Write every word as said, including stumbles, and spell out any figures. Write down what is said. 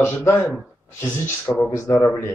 Ожидаем физического выздоровления.